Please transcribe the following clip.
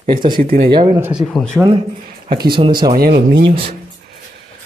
Esta sí tiene llave, no sé si funciona. Aquí es donde se bañan los niños.